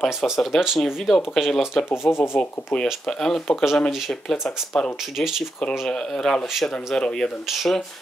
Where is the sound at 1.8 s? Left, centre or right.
Centre.